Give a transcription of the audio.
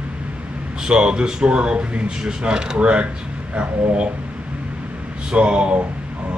So this door opening is just not correct at all. So.